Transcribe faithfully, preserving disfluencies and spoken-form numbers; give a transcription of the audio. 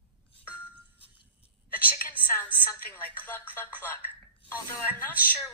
A chicken sounds something like cluck cluck cluck, although I'm not sure.